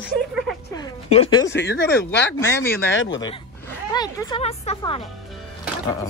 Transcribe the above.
What is it? You're going to whack Mammy in the head with it. Wait, this one has stuff on it. Uh-oh.